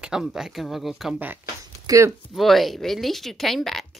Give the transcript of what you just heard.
Come back, have I got to come back? Good boy. But at least you came back.